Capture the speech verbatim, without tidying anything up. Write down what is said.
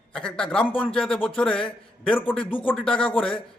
এক একটা গ্রাম পঞ্চায়েতে বছরে দেড় কোটি দু কোটি টাকা করে।